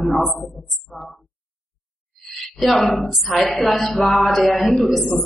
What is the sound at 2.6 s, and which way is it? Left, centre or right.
A woman's voice, centre.